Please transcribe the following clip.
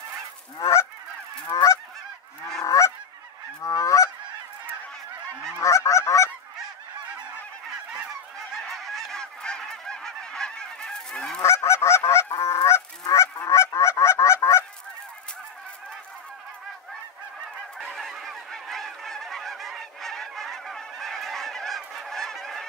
(no speech)